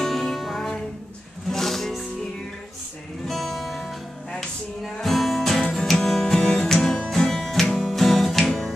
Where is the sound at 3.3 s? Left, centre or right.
Centre.